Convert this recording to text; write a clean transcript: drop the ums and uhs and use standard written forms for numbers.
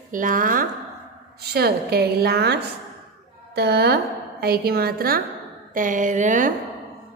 ला श कैलाश, त ऐ की मात्रा तैर।